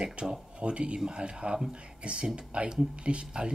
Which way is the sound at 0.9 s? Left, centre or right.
Right.